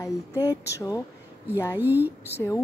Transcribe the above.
El techo y ahí se